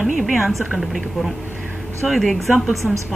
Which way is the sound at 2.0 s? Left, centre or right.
Centre.